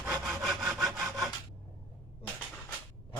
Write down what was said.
เนี่ย